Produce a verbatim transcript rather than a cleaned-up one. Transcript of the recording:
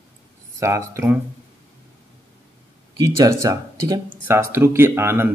शास्त्रों की चर्चा, ठीक है, शास्त्रों के आनंद।